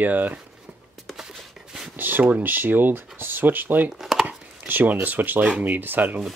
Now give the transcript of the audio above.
Sword and Shield Switch Lite. She wanted a Switch Lite, and we decided on the